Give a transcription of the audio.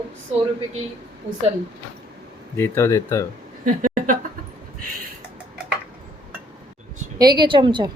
100 रुपये की उसल. देतो देतो. हे घे चमचा.